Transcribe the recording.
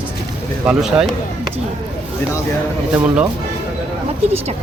বালুশাহী। জি। এটা মূল্য? 30 টাকা।